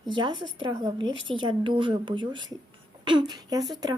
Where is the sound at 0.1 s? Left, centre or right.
Centre.